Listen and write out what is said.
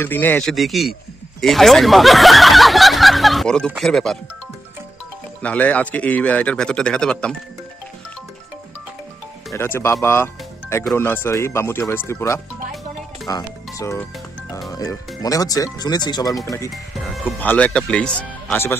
দিনে এসে দেখি এই বড় দুঃখের ব্যাপার, নাহলে আজকে এটার ভেতরটা দেখাতে পারতাম। এটা হচ্ছে বাবা agro nursery, Bamutia, West Tripura. হ্যাঁ, সো মনে হচ্ছে, শুনেছি সবার মুখে নাকি খুব ভালো একটা প্লেস। আশেপাশে।